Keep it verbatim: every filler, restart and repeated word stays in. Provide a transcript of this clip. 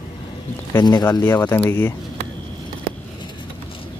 फिर निकाल लिया पतंग, देखिए।